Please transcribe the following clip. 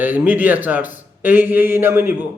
Media church, এই এই নামে নিব।